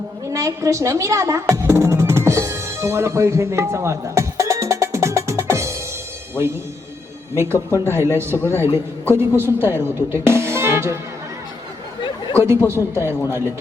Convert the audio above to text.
विनायक कृष्ण, मी राधा. तुम्हाला पैठणी न्यायचा वादा. वहिनी, मेकअप पण राहिलाय, सगळं राहिले. कधीपासून तयार होत होते? म्हणजे कधीपासून तयार होऊन आले?